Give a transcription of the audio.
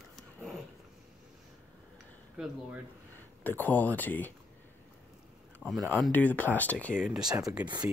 Good lord. The quality. I'm going to undo the plastic here and just have a good feel.